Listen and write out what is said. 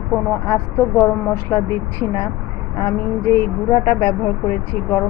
কোনো আস্ত গরম মশলা দিচ্ছি না। আমি যে এই গুঁড়াটা ব্যবহার করেছি গরম।